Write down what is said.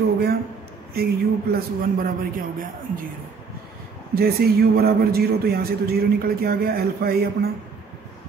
हो गया, एक u plus 1 बराबर क्या हो गया 0। जैसे u बराबर 0 तो यहाँ से तो 0 निकल के आ गया, अल्फा ही अपना।